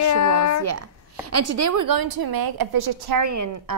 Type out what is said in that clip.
Vegetables, yeah. And today we're going to make a vegetarian